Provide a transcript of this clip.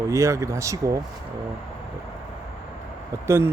이야기도 하시고 어떤.